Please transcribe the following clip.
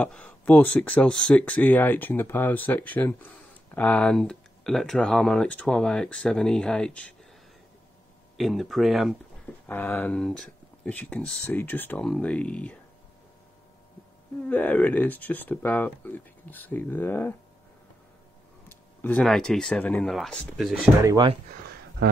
46L6EH in the power section, and Electro Harmonix 12AX7EH in the preamp. And as you can see, just on the, there it is, just about, if you can see there, there's an AT7 in the last position anyway.